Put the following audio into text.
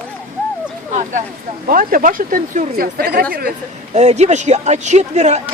А, да. Батя, ваши танцюристы. Фотографируется. Девочки, а четверо.